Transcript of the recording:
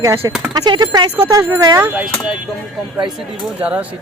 আসে। আচ্ছা, এটা প্রাইস কত আসবে ভাইয়া? প্রাইসটা একদম কম প্রাইসে দিব, যারা।